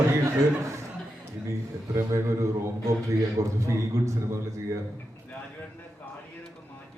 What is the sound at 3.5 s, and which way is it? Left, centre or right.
Speech, right.